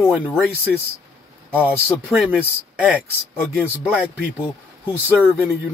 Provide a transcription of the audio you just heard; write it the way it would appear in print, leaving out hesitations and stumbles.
Racist, supremacist acts against black people who serve in the